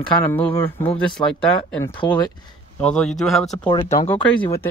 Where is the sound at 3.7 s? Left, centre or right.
Centre.